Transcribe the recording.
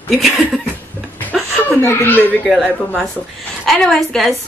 Ang ating baby girl ay pumasok. Anyways, guys,